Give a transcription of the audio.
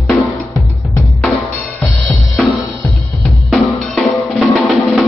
(no speech)